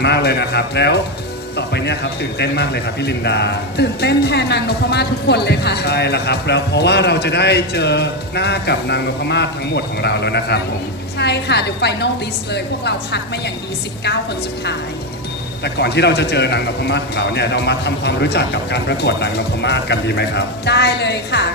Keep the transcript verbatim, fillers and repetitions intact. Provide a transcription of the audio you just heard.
มากเลยนะครับ แล้วต่อไปเนี่ยครับตื่นเต้นมากเลยครับพี่ลินดา ตื่นเต้นแทนนางนพมาศทุกคนเลยค่ะ ใช่แล้วครับ แล้วเพราะว่าเราจะได้เจอหน้ากับนางนพมาศทั้งหมดของเราแล้วนะครับผม ใช่ค่ะ เดี๋ยว final list เลย พวกเราคัดมาอย่างดี สิบเก้า คนสุดท้าย แต่ก่อนที่เราจะเจอนางนพมาศของเราเนี่ยเรามาทำความรู้จักกับการประกวดนางนพมาศกันดีไหมครับ ได้เลยค่ะ